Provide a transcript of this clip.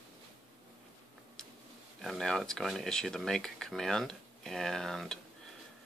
And now it's going to issue the make command, and